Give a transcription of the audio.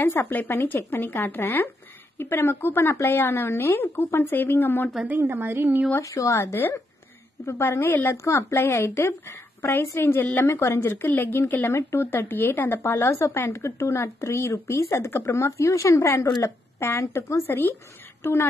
Apply பண்ணி check பண்ணி காட்டுறேன். இப்போ நம்ம கூப்பன் அப்ளை ஆனவுடனே coupon saving amount வந்து இந்த மாதிரி நியூவாக ஷோ ஆகுது. இப்போ பாருங்கள், எல்லாத்துக்கும் அப்ளை ஆகிட்டு ப்ரைஸ் ரேஞ்ச் எல்லாமே குறைஞ்சிருக்கு. லெக்கின்க்கு எல்லாமே 238, அந்த பலாசோ பேண்ட்டுக்கு 203 ருபீஸ். அதுக்கப்புறமா ஃபியூஷன் பிராண்ட் உள்ள பேண்ட்டுக்கும் சரி 2.